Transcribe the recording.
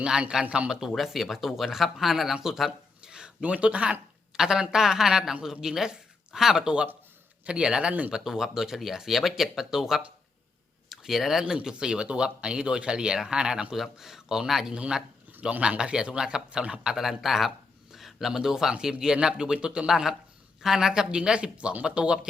งานการทำประตูและเสียประตูกันนะครับ5นัดหลังสุดครับ ยูเวนตุส5อาตาลันต้า5นัดหลังสุดครับยิงได้5ประตูครับเฉลี่ยแล้วละ1ประตูครับโดยเฉลี่ยเสียไป7ประตูครับ เสียแล้วละ1.4ประตูครับอันนี้โดยเฉลี่ยนะ5นัดหลังสุดครับกองหน้ายิงทุกนัดกองหลังก็เสียทุกนัดครับสำหรับอาตาลันต้าครับ เรามาดูฝั่งทีมเยือนนะครับยูเวนตุสกันบ้างครับ5นัดครับยิงได้12ประตูครับ